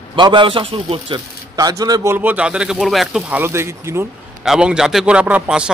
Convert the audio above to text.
বা ব্যবসা শুরু করছেন, তার জন্যই বলবো, যাদেরকে বলবো একটু ভালো দেখে কিনুন এবং যাতে করে আপনারা 5-7।